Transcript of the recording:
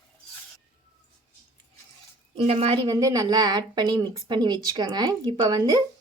இந்த மாதிரி வந்து நல்லா ஆட் பண்ணி மிக்ஸ் பண்ணி வச்சுக்கோங்க. இப்போ வந்து